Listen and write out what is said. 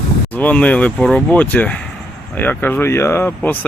Дзвонили по роботі, а я кажу, я по.